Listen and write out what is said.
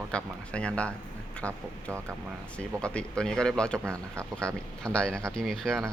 กลับมาใช้งานได้นะครับผมจอกลับมาสีปกติตัวนี้ก็เรียบร้อยจบงานนะครับลูกค้ามีท่านใดนะครับที่มีเครื่องนะ